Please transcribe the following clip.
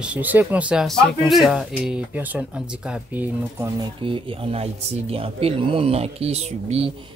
Se konsa, se konsa, e pèsòn andikape, nou konnen ke an Ayiti gen anpil moun ki sibi.